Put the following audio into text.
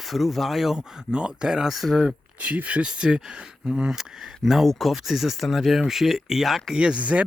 Fruwają. No teraz ci wszyscy naukowcy zastanawiają się, jak je zebrać.